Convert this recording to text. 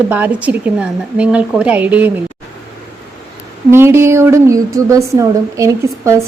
ബാധിച്ചിരിക്കുന്നതെന്ന് നിങ്ങൾക്കൊരു ഐഡിയയുമില്ല. മീഡിയയോടും യൂട്യൂബേഴ്സിനോടും എനിക്ക്.